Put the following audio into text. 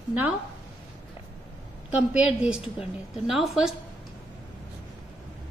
Now compare these two conditions. So now first.